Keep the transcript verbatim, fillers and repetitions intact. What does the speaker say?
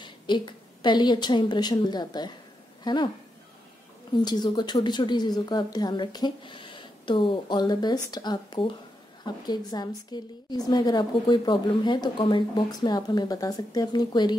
एक पहले ही अच्छा इंप्रेशन मिल जाता है, है ना। इन चीज़ों को, छोटी छोटी चीज़ों का आप ध्यान रखें। तो all the best आपको आपके एग्ज़ाम्स के लिए। इसमें अगर आपको कोई प्रॉब्लम है तो कमेंट बॉक्स में आप हमें बता सकते हैं अपनी क्वेरी।